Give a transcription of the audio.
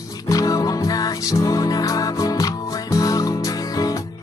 Ikaw ang nais ko na habang buhay makapiling.